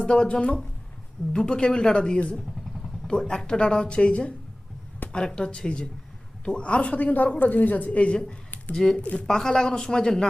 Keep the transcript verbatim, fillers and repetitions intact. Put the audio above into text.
দেওয়ার জন্য দুটো কেবিল ডাটা দিয়েছে। তো একটা ডাটা হচ্ছে এই যে, আর একটা হচ্ছে এই যে। তো আরও সাথে কিন্তু আরও কটা জিনিস আছে, এই যে যে পাখা লাগানোর সময় যে না।